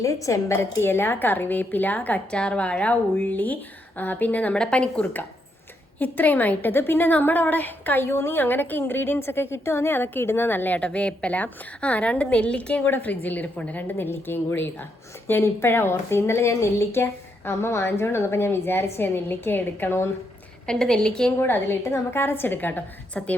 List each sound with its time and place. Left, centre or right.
0.0 s a woman's voice: left
4.5 s a woman's voice: left
6.0 s a woman's voice: left
10.8 s a woman's voice: left
14.1 s a woman's voice: left
20.7 s a woman's voice: centre
21.3 s a woman's voice: left